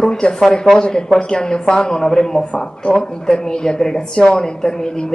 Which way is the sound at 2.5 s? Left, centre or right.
Left.